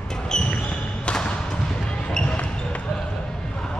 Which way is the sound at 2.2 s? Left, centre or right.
Left.